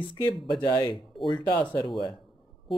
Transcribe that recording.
इसके बजाय उल्टा असर हुआ है।